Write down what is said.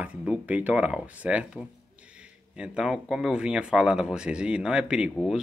Do peitoral, certo? Então, como eu vinha falando a vocês aí, não é perigoso.